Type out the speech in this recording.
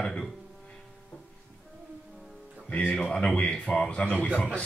To do. You know, I know we ain't farmers. I know we from the